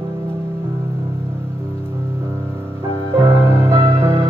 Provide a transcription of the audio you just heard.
(no speech)